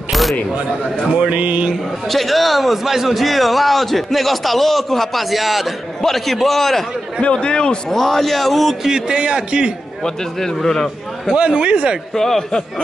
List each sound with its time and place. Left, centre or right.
0.1 s single-lens reflex camera: centre
1.2 s speech: right
2.0 s a man's voice: centre
7.2 s a man's voice: left
7.9 s a man's voice: centre
8.8 s a man's voice: centre
10.0 s a man's voice: centre
11.3 s a man's voice: right
12.1 s a man's voice: centre